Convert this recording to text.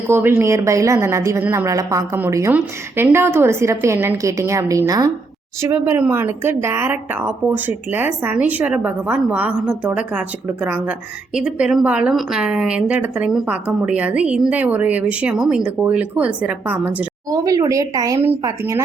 கோவில் நியர்பையில் அந்த நதி வந்து நம்மளால் பார்க்க முடியும். ரெண்டாவது ஒரு சிறப்பு என்னன்னு கேட்டிங்க அப்படின்னா, சிவபெருமானுக்கு டைரக்ட் ஆப்போசிட்டில் சனீஸ்வர பகவான் வாகனத்தோட காட்சி கொடுக்குறாங்க. இது பெரும்பாலும் எந்த இடத்துலையுமே பார்க்க முடியாது. இந்த ஒரு விஷயமும் இந்த கோயிலுக்கு ஒரு சிறப்பாக அமைஞ்சிருக்கு. கோவிலுடைய டைமிங் பார்த்தீங்கன்னா